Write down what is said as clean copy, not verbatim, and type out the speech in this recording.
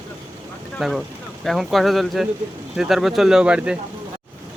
দেখো এখন কষা চলছে, দিয়ে তারপর চলে যাবো বাড়িতে।